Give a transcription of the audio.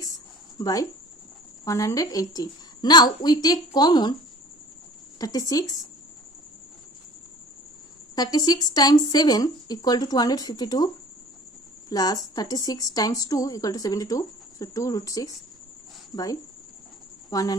By 180. Now we take common 36. 36 times 7 equal to 252 plus 36 times 2 equal to 72. So 2 root 6 by 100.